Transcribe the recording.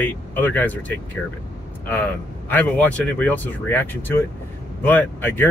Other guys are taking care of it. I haven't watched anybody else's reaction to it, but I guarantee.